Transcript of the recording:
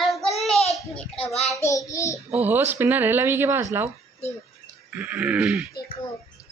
हमको लेट नहीं करवा देगी। ओहो, स्पिनर है लवी के पास, लाओ। देखो। देखो।